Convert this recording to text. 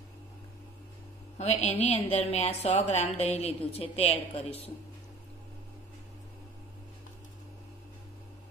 હવે એની અંદર મેં આ 100 ગ્રામ દહીં લીધું છે તે એડ કરીશું.